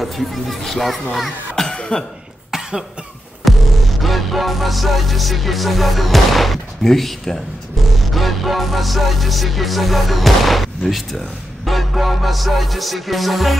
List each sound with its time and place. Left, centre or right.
0.0 s music: centre
1.7 s cough: centre
3.4 s music: centre